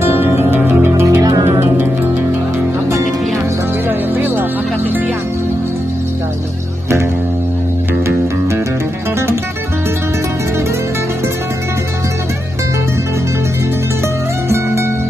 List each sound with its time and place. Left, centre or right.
0.0 s music: right
1.0 s music: right
4.1 s music: right